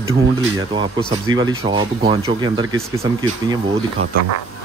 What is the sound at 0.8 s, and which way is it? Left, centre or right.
Speech, centre.